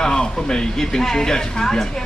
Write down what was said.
吼，睏袂去冰箱掠一瓶起来。